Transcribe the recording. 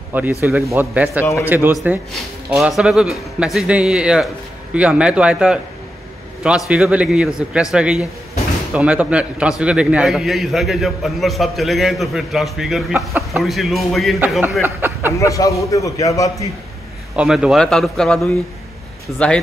और ये सुहेल भाई के बहुत बेस्ट अच्छे दोस्त हैं। और असद भाई को मैसेज दें ये, क्योंकि मैं तो आया था ट्रांसफिगर पे, लेकिन ये तो सिर्फ क्रेस्ट रह गई है, तो मैं तो अपना ट्रांसफिगर देखने आया था। यही था कि जब अनवर साहब चले गए तो फिर ट्रांसफिगर भी थोड़ी सी लो हो गई इनके गम में। अनवर साहब होते तो क्या बात थी। और मैं दोबारा तारुफ करवा दूँ, ये जाहिद।